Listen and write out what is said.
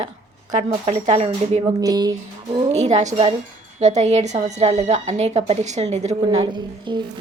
కర్మ ఫలితాల నుండి విముక్తి. ఈ రాశివారు గత 7 సంవత్సరాలుగా అనేక పరీక్షలను ఎదుర్కొన్నారు.